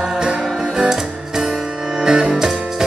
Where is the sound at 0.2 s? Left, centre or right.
Centre.